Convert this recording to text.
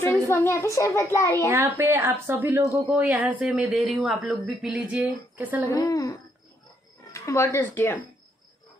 Friends, mummy यहाँ पे शरबत ला रही है। यहाँ पे आप सभी लोगों को यहाँ से मैं दे रही हूँ, आप लोग भी पी लीजिए। कैसा लग रहा है? बहुत टेस्टी है।